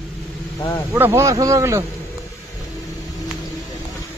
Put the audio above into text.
হ্যাঁ, ওটা ফোন আর সুন্দর গেল।